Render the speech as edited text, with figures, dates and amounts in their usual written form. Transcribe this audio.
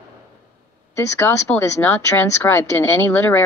This Gospel is not transcribed in any literary